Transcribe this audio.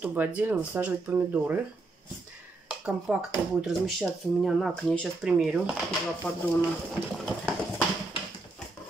Чтобы отдельно высаживать помидоры. Компактно будет размещаться у меня на окне. Сейчас примерю два поддона.